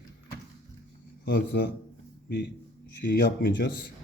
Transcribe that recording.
Fazla bir şey yapmayacağız.